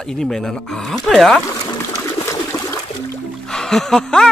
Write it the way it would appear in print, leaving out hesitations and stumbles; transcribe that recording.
Ini mainan apa ya? Hahaha.